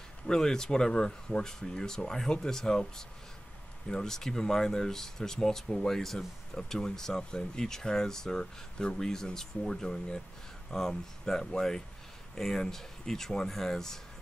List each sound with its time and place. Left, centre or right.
0.3 s speech: centre